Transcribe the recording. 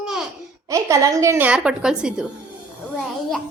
ಏಯ್, ಕಲ್ಲಂಗಡಿ ಹಣ್ಣು ಯಾರು ಕೊಟ್ಟು ಕಳ್ಸಿದ್ದು?